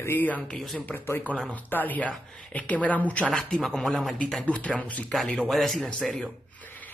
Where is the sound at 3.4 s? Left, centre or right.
Centre.